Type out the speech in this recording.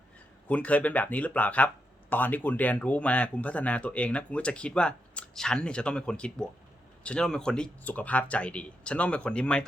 คุณเคยเป็นแบบนี้หรือเปล่าครับ ตอนที่คุณเรียนรู้มาคุณพัฒนาตัวเองนะคุณก็จะคิดว่าฉันเนี่ยจะต้องเป็นคนคิดบวก ฉันจะต้องเป็นคนที่สุขภาพใจดี ฉันต้องเป็นคนที่ไม่